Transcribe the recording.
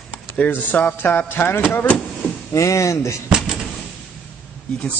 There's a soft top tonneau cover, and you can